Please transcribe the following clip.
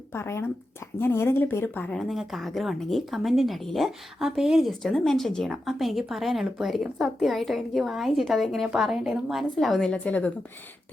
പറയണം, ഞാൻ ഏതെങ്കിലും പേര് പറയണം നിങ്ങൾക്ക് ആഗ്രഹമുണ്ടെങ്കിൽ കമൻറ്റിന്റെ അടിയിൽ ആ പേര് ജസ്റ്റ് ഒന്ന് മെൻഷൻ ചെയ്യണം. അപ്പോൾ എനിക്ക് പറയാൻ എളുപ്പമായിരിക്കും. സത്യമായിട്ടും എനിക്ക് വായിച്ചിട്ട് അതെങ്ങനെയാണ് പറയേണ്ടതെന്ന് മനസ്സിലാവുന്നില്ല ചിലതൊന്നും.